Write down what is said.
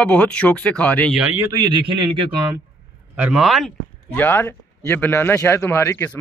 बहुत शौक से खा रहे हैं यार ये तो। ये देखें ना इनके काम। अरमान यार, ये बनाना शायद तुम्हारी किस्मत।